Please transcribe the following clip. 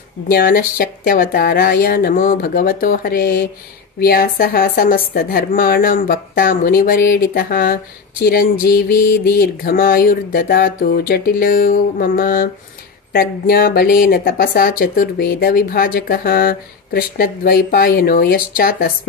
ज्ञानशक्त्यवताराय नमो भगवतो हरे। व्यासः समस्तधर्माणां वक्ता मुनिवरेडितः। चिरञ्जीवी दीर्घमायुर्ददातु जटिलो मम। प्रज्ञाबलेन तपसा चतुर्वेदविभाजकः। कृष्णद्वैपायनो यश्च तस्मै।